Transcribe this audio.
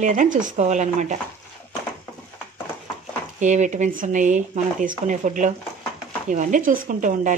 లేదని చూసుకోవాలన్నమాట. ఏ విటమిన్స్ ఉన్నాయి మనం తీసుకునే ఫుడ్లో, ఇవన్నీ చూసుకుంటూ ఉండాలి.